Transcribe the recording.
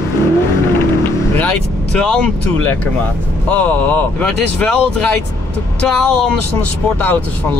Rijdt dan toe lekker, maat. Oh. Maar het is wel, het rijdt totaal anders dan de sportauto's van